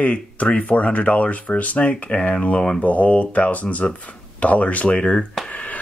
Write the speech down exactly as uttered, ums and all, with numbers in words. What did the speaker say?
Three, four hundred dollars for a snake, and lo and behold, thousands of dollars later,